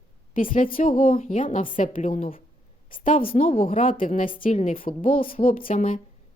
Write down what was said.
Після цього я на все плюнув. Став знову грати в настільний футбол з хлопцями.